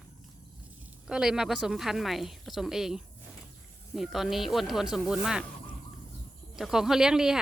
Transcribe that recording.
ก็เลยมาผสมพันธุ์ใหม่ ผสมเอง นี่ตอนนี้อ้วนท้วนสมบูรณ์มาก เจ้าของเขาเลี้ยงดีค่ะ